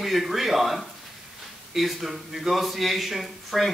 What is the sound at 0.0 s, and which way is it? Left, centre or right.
A man's voice, centre.